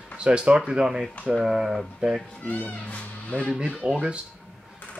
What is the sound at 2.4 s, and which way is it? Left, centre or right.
Speech, left.